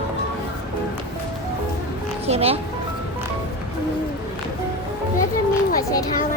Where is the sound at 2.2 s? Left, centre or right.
Centre.